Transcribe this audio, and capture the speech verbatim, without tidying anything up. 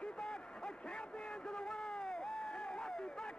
Bucks are champions of the world! The Milwaukee Bucks.